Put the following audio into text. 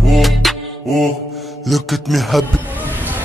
Look at me, happy.